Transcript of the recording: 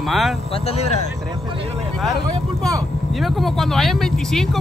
Más. ¿Cuántas libras? 13 libras le dejaron. Oye, Pulpo, dime como cuando vayan 25.